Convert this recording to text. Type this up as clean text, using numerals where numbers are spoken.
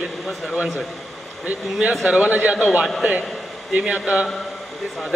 तुम्हा सर्वांसाठी, म्हणजे तुम्ही या सर्वांना जे आता वाटतंय ते मी आता ते सादर.